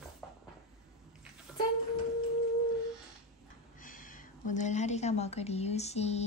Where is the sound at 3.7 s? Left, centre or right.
Left.